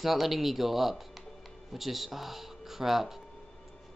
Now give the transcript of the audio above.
Not letting me go up, which is, oh, crap.